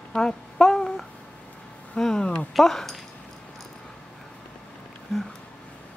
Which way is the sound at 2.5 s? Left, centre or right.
Centre.